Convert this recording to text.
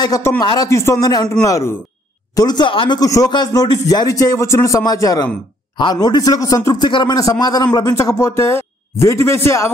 నాయకత్వం ఆరా తీస్తోందని అంటున్నారు. తొలుత ఆమెకు show cause notice జారీ చేయవచ్చునని సమాచారం. ఆ నోటీసులకు సంతృప్తికరమైన సమాధానం లభించకపోతే వేటు వేసే.